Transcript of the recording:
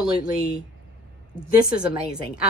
Absolutely, this is amazing.